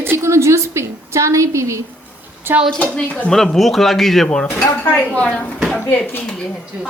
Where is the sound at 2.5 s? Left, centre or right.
Right.